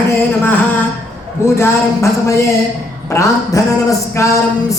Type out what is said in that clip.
నమః. పూజారంభ సమయే ప్రార్థన నమస్కారం.